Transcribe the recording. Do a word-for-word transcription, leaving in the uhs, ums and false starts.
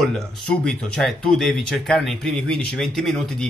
Subito, cioè tu devi cercare nei primi quindici venti minuti di